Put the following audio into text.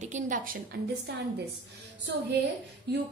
Induction. Understand this. So here you